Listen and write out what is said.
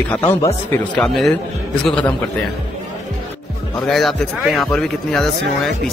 दिखाता हूँ बस, फिर उसके बाद में इसको खत्म करते हैं। और गाइस आप देख सकते हैं यहाँ पर भी कितनी ज़्यादा स्नो है।